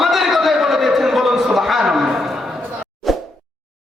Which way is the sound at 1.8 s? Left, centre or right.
Centre.